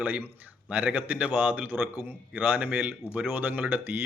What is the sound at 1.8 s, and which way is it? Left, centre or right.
Speech, right.